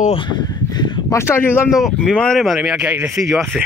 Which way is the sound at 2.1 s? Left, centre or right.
Centre.